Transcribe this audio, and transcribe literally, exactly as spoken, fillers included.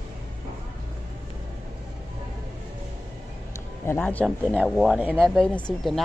And I jumped in that water, and that bathing suit did not.